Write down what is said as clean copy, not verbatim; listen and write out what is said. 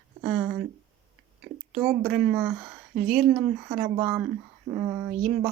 Добрим, вірним рабам їм.